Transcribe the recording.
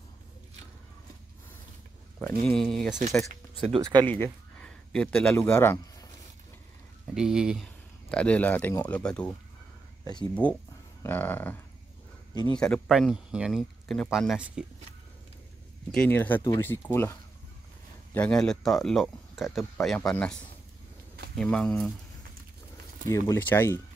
Sebab ni rasa saya sedut sekali je, dia terlalu garang. Jadi tak adalah tengok lepas tu. Dah sibuk. Ini kat depan ni, yang ni kena panas sikit. Okey, ni dah satu risiko lah. Jangan letak lock kat tempat yang panas. Memang dia boleh cair.